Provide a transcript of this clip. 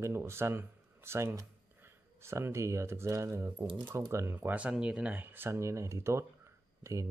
Cái nụ săn xanh, săn thì thực ra là cũng không cần quá săn như thế này, săn như thế này thì tốt. Thì.